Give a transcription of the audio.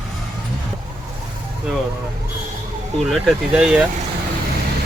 જો તમે પુલ હેઠેથી જઈએ.